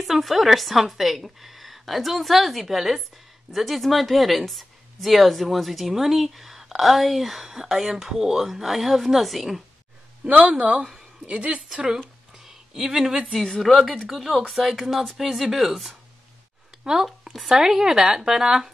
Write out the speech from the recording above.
Some food or something. I don't have the palace. That is my parents. They are the ones with the money. I am poor. I have nothing. No, no, it is true. Even with these rugged good looks, I cannot pay the bills. Well, sorry to hear that, but